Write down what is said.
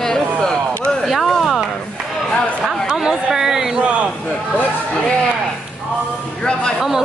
Y'all, I'm almost burned. Almost.